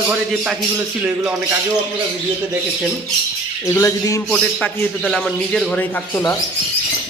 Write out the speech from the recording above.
ঘরে যে পাখিগুলো ছিল এগুলো অনেক আগেও আপনারা ভিডিওতে দেখেছেন। এগুলো যদি ইম্পোর্টেড পাখি হতো তাহলে আমার নিজের ঘরেই থাকতো না।